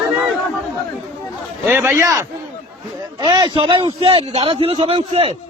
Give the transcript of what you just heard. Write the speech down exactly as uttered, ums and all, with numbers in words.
এ ভাইয়া, এ সবাই উঠছে, যারা ছিল সবাই উঠছে।